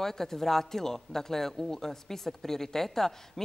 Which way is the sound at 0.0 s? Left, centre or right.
Centre.